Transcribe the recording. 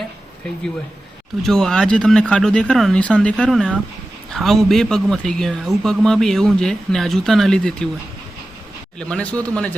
થઈ ગયું હોય. તો જો આજે તમને ખાડો દેખાડો ને, નિશાન દેખાડો ને, આ આવું બે પગમાં થઈ ગયું. આવું પગમાં બી એવું છે ને આ જૂતાના લીધે થયું હોય. એટલે મને શું હતું, મને.